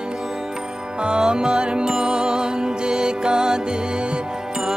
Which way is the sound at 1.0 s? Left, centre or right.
Right.